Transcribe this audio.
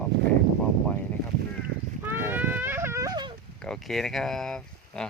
ความแรงความไวนะครับนี่โอ้โห ก็โอเคนะครับ